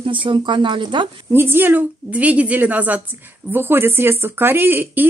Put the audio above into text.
На своем канале, да, неделю, 2 недели назад выходит средства в Корее, и